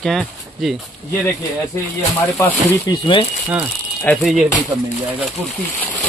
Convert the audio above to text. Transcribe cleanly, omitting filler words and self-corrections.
हैं जी। ये देखिए ऐसे ये हमारे पास 3 पीस में, हाँ। ऐसे ये भी सब मिल जाएगा। कुर्ती।